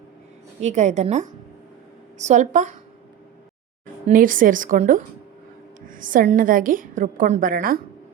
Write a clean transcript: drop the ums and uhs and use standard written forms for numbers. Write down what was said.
ಈಗ ಇದನ್ನು ಸ್ವಲ್ಪ ನೀರು ಸೇರಿಸ್ಕೊಂಡು ಸಣ್ಣದಾಗಿ ರುಬ್ಕೊಂಡು ಬರೋಣ.